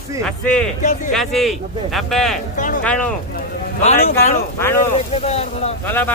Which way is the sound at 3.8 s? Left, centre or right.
Left.